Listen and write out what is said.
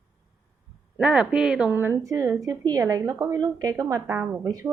นั่นแหละพี่ตรงนั้นชื่อพี่อะไรแล้วก็ไม่รู้แกก็มาตามบอกไปช่วย